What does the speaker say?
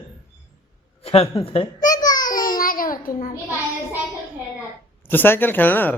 काय म्हणताय? माझ्यावरती ना. मी बाहेर सायकल खेळणार. तू सायकल खेळणार?